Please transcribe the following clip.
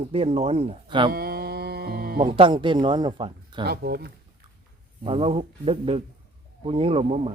เต้นนอนน่ะ ครับ หม่องตั้งเต้นนอนน่ะฝัน ครับ ครับผม ฝันว่าดึกๆผู้หญิงลงมา